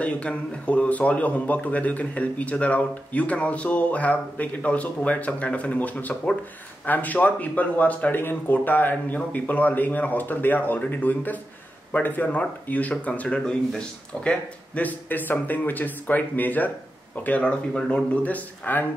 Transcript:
You can solve your homework together, you can help each other out. You can also have, like, it also provides some kind of an emotional support. I'm sure people who are studying in Kota and, you know, people who are living in a hostel, they are already doing this. But if you're not, you should consider doing this. Okay, this is something which is quite major. Okay, a lot of people don't do this, and